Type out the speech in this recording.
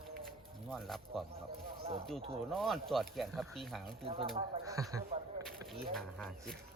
นอนรับความครับเปิดยูทูบนอนจอดแก่งครับตี 5ตื่นตัวหนึ่งตี 5:50